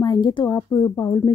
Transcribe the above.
आएंगे तो आप बाउल में।